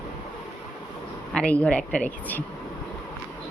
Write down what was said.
আর এই ঘরে একটা রেখেছি।